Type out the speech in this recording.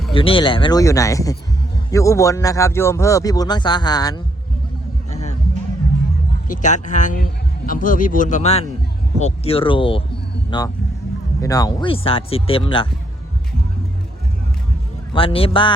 อยู่นี่แหละไม่รู้อยู่ไหน อยู่อุบลนะครับ อยู่อำเภอพิบูลมังสาหาร นะฮะ พิกัดห่างอำเภอพิบูลประมาณ6 กิโลเนาะ พี่น้องอุ้ยศาสตร์สิเต็มล่ะ วันนี้บ้า